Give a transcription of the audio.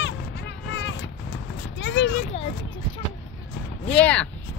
Như kiểu trực thăng. Yeah.